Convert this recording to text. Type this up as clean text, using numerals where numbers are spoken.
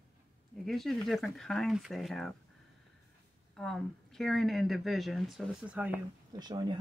It gives you the different kinds they have. Caring and division. So this is how they're showing you.